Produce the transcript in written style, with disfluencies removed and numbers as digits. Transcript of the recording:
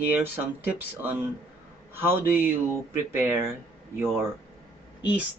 Here's some tips on how do you prepare your yeast.